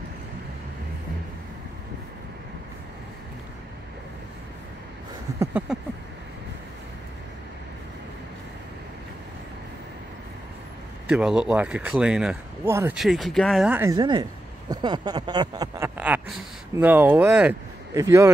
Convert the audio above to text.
Do I look like a cleaner? What a cheeky guy that is, isn't it? No way. If you're